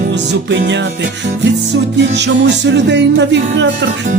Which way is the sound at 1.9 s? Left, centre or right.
Right.